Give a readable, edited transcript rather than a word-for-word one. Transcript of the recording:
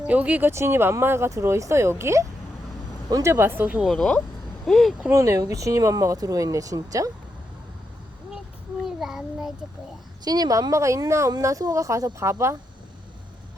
여기가 지니 맘마가 들어있어, 여기에? 언제 봤어, 소호 너? 헉, 그러네, 여기 지니 맘마가 들어있네, 진짜? 진이 맘마 거야. 지니 맘마가 있나 없나 소호가 가서 봐봐.